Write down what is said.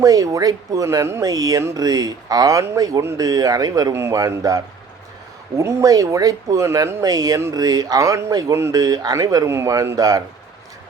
உழைப்பு நன்மை என்று ஆண்மை கொண்டு அனைவரும் வாழ்ந்தார். உண்மை உழைப்பு நன்மை என்று ஆண்மை கொண்டு அனைவரும் வாழ்ந்தார்.